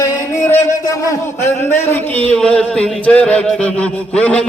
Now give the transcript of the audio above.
లేని రక్తము, అందరికీ వర్తించే రక్తము. కులం.